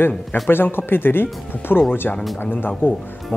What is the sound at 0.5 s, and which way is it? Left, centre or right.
A woman's voice, left.